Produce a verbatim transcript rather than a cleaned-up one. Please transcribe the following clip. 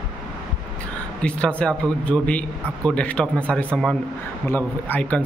तो इस तरह से आप जो भी आपको डेस्कटॉप में सारे सामान मतलब आइकन।